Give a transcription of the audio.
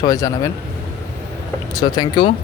সবাই জানাবেন। So thank you.